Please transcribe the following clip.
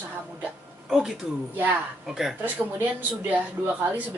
Muda. Oh gitu. Ya. Oke. Terus kemudian sudah dua kali.